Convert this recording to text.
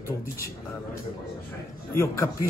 12 anni. Io capisco.